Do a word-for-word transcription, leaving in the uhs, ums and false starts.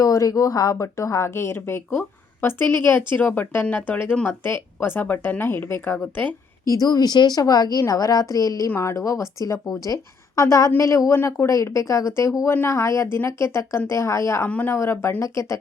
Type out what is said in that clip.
ಅವರಿಗೂ ಆ ಬಟ್ಟು ಹಾಗೆ ಇರಬೇಕು. ಹೊಸ್ತಿಲಿಗೆ ಹಚ್ಚಿರುವ ಬಟ್ಟನ್ನು ತೊಳೆದು ಮತ್ತೆ ಹೊಸ ಬಟ್ಟನ್ನು ಇಡಬೇಕಾಗುತ್ತೆ. ಇದು ವಿಶೇಷವಾಗಿ ನವರಾತ್ರಿಯಲ್ಲಿ ಮಾಡುವ ಹೊಸ್ತಿಲ ಪೂಜೆ. ಅದಾದಮೇಲೆ ಹೂವನ್ನು ಕೂಡ ಇಡಬೇಕಾಗುತ್ತೆ. ಹೂವನ್ನು ಆಯಾ ದಿನಕ್ಕೆ ತಕ್ಕಂತೆ, ಆಯಾ ಅಮ್ಮನವರ ಬಣ್ಣಕ್ಕೆ ತಕ್ಕ.